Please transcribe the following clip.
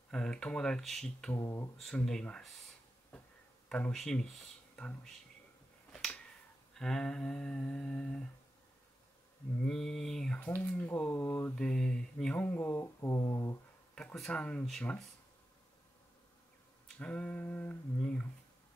友達と住んでいます。楽しみ、楽しみ。日本語をたくさんします。